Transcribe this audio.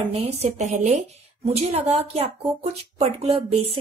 पढ़ने से पहले मुझे लगा कि आपको कुछ पर्टिकुलर बेसिक।